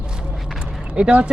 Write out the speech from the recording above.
এটা হচ্ছে।